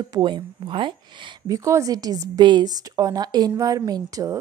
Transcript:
Poem. Why? Because it is based on an environmental.